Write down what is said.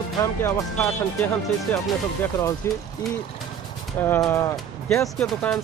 ठाम के अवस्था अखन केहन छै से अपने सब देख रहल छी। ई गैस के दुकान।